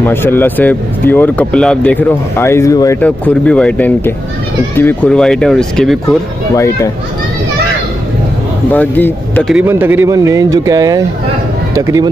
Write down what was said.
माशाल्लाह से प्योर कपला आप देख रहे हो, आइज़ भी वाइट है, खुर भी वाइट है इनके, इनकी भी खुर वाइट है और इसके भी खुर वाइट है। बाकी तकरीबन रेंज जो क्या है, तकरीबन।